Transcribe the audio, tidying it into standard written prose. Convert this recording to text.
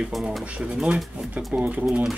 По-моему, шириной. Вот такой вот рулончик.